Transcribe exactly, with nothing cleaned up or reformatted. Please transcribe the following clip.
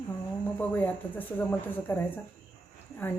मग बघूया आता जसं जमल तसं करायचं. आणि.